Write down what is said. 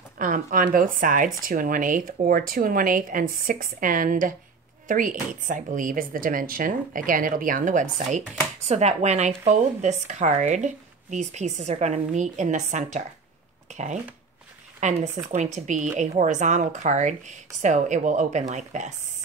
On both sides, 2 1/8, or 2 1/8 and 6 3/8, I believe, is the dimension. Again, it'll be on the website, so that when I fold this card, these pieces are going to meet in the center, okay? And this is going to be a horizontal card, so it will open like this.